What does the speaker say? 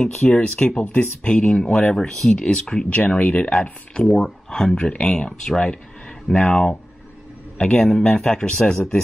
Here is capable of dissipating whatever heat is generated at 400 amps, right? Now, again, the manufacturer says that this